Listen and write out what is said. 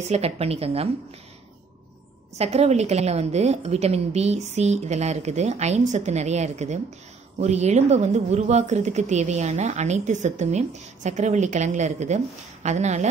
சைஸில் கட் பண்ணிக்கோங்க. சக்கரவள்ளி கிழங்குல வந்து vitamin B, C இதெல்லாம் இருக்குது. அயன் சத்து நிறையா இருக்குது. ஒரு எலும்பை வந்து உருவாக்குறதுக்கு தேவையான அனைத்து சத்துமே சக்கரவள்ளி கிழங்குல இருக்குது. அதனால்.